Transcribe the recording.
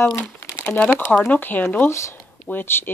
Another Cardinal Candles, which